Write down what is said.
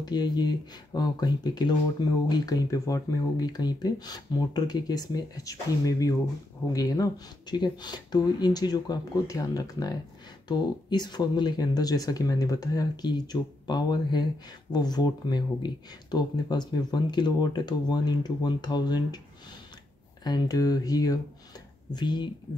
होती है ये कहीं पे किलोवाट में होगी, कहीं पे वाट में होगी, कहीं पे मोटर के केस में HP में भी होगी, है ना, ठीक है। तो इन चीज़ों का आपको ध्यान रखना है। तो इस फॉर्मूले के अंदर जैसा कि मैंने बताया कि जो पावर है वो वोट में होगी, तो अपने पास में 1 किलोवाट है तो 1 into 1000 and here V।